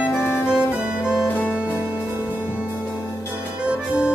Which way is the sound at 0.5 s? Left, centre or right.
Centre.